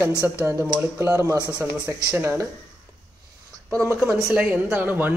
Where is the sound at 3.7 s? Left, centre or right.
Right.